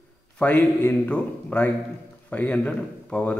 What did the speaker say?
5 into bracket 500 power.